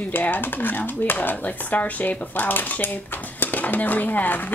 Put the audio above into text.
Doodad. You know, we have a like star shape, a flower shape, and then we have